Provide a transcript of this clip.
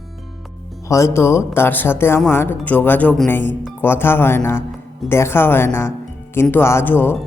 হয়তো তার সাথে আমার যোগাযোগ নেই, কথা হয় না, দেখা হয় না, কিন্তু আজও।